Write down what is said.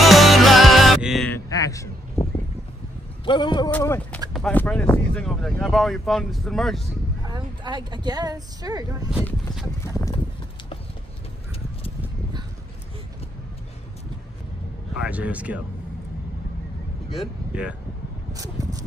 And action. Wait, wait, wait, wait, wait. My friend is seizing over there. Can I borrow your phone? This is an emergency. I guess. Sure, go ahead. All right, Jay, let's go. You good? Yeah.